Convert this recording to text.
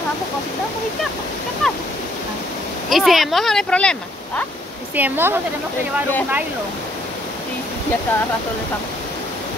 Vamos, cocinamos y qué pasa. ¿Y si se moja no hay problema? ¿Ah? ¿Y si se moja? No tenemos que llevar un nylon. Sí, a cada rato le estamos.